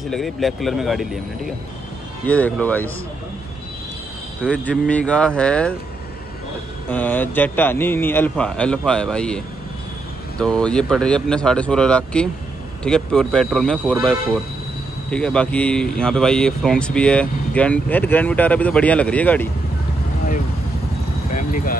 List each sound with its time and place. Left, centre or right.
0.1 s speech: centre
2.2 s speech: centre
4.4 s speech: centre
6.9 s speech: centre
10.4 s speech: centre
21.3 s vehicle: left